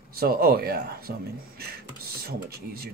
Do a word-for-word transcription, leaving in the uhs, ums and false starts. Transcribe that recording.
So, oh yeah, so I mean, so much easier.